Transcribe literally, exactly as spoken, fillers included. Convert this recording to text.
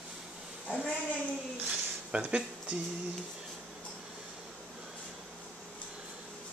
I'm ready. Bon appétit.